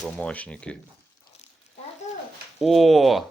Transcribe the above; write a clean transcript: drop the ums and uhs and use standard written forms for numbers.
Помощники. Тату. О!